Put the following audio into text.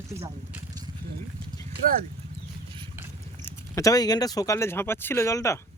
আচ্ছা ভাই, এখানটা সকালে ঝাঁপাচ্ছিল জলটা?